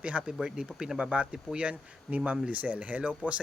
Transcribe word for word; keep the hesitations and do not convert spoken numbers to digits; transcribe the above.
Happy birthday po. Pinababati po yan ni Ma'am Lizelle. Hello po sa